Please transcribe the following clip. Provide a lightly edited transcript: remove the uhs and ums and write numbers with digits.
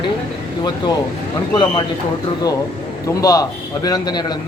ಇವತ್ತು ಅನುಕೂಲ ಮಾಡಲಿಕ್ಕೆ ಹೊರಟಿರೋದು ತುಂಬ ಅಭಿನಂದನೆಗಳನ್ನು.